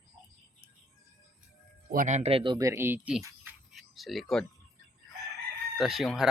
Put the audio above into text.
100 over 80 sa likod. Tapos yung harap.